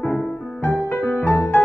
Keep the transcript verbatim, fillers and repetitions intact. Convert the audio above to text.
(no speech)